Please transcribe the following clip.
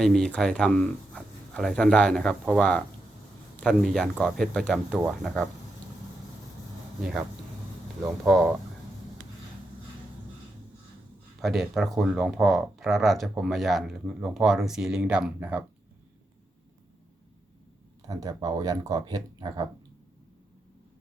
ไม่มีใครทำ อะไรท่านได้นะครับ เพราะว่า ท่านมียันก่อเพชรประจำตัวนะครับ นี่ครับ หลวงพ่อ พระเดชพระคุณหลวงพ่อพระราชพรหมยานหลวงพ่อฤาษีลิงดำนะครับ ท่านจะเป่ายันก่อเพชรนะครับ